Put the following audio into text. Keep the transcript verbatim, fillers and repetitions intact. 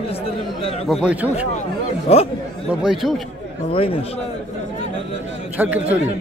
ما بغيتوش؟ ها؟ ما بغيتوش؟ ما بغيناش. شحال قلتوا لي؟